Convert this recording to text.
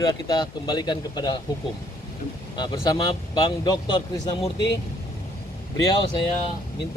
Kita kembalikan kepada hukum. Nah, bersama Bang Dr. Krisnamurthi, beliau saya minta.